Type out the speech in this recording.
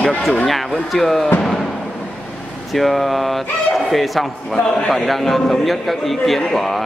Được chủ nhà vẫn chưa kê xong và vẫn còn đang thống nhất các ý kiến của.